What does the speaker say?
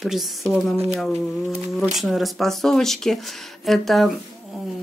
Прислано мне в ручной распасовочке. Это